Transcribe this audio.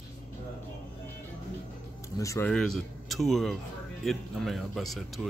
And this right here is a tour of it. I mean, I'm about to say tour.